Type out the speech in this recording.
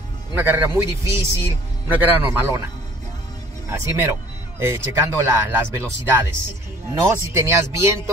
Una carrera muy difícil, una carrera normalona. Así mero, checando las velocidades. No si tenías viento.